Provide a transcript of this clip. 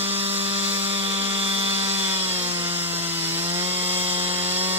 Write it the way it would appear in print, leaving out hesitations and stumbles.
(no speech)